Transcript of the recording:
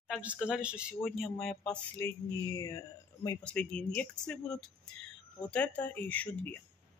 Также сказали, что сегодня мои последние инъекции будут. Вот это и еще две.